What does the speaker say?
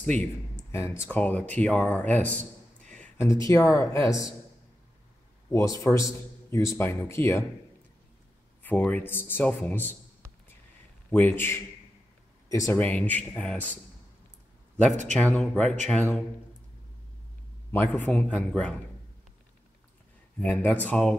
Sleeve, and it's called a TRRS. And the TRRS was first used by Nokia for its cell phones, which is arranged as left channel, right channel, microphone, and ground. And that's how